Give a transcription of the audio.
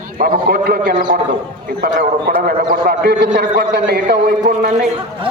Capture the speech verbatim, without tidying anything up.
బాబు కోర్టులోకి వెళ్ళకూడదు, ఇతరులు ఎవరు కూడా వెళ్ళకూడదు, అటు ఇటు తిరగకూడదండి, ఎటో వైపు ఉండండి.